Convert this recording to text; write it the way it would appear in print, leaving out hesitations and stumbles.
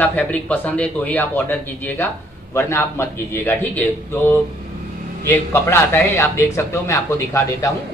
Fabric पसंद है तो ही आप ऑर्डर कीजिएगा, वरना आप मत कीजिएगा, ठीक है। तो ये कपड़ा आता है, आप देख सकते हो, मैं आपको दिखा देता हूँ।